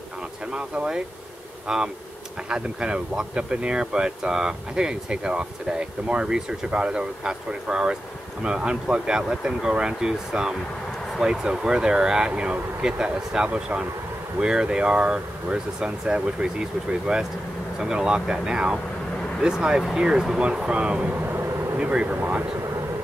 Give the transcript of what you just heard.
I don't know, 10 miles away. I had them kind of locked up in there, but I think I can take that off today. The more I research about it over the past 24 hours, I'm going to unplug that, let them go around, do some flights of where they're at, you know, get that established on where they are, where's the sunset, which way's east, which way's west. So I'm going to lock that now. This hive here is the one from Newbury, Vermont.